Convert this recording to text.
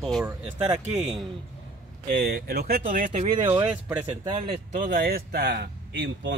Por estar aquí. El objeto de este video es presentarles toda esta imponente.